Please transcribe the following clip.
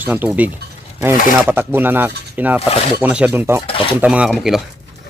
Ng tubig. Ngayon pinapatakbo ko na siya doon papunta, mga kamukil, oh.